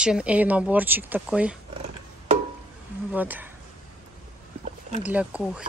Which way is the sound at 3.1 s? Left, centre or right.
Centre.